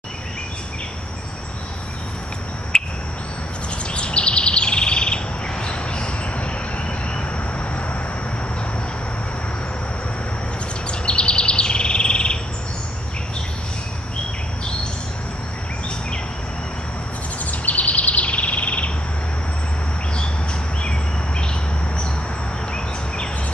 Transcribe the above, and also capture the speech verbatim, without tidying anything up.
(no speech)